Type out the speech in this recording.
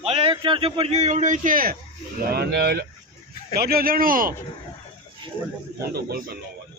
અરે એક ચારસો પર ગયું એવડો છે. દાદો જણો.